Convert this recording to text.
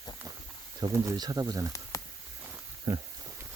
저분들이 쳐다보잖아.